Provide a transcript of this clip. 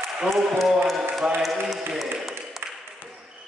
2 points by EJ.